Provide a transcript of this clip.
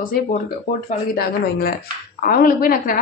ப்ளவுஸே போட்டு போட்டு பழகிட்டாங்கன்னு வைங்களேன், அவங்களுக்கு போய் நான்.